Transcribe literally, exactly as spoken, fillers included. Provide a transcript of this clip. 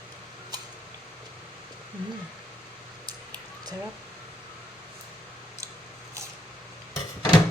Mm. Sarap.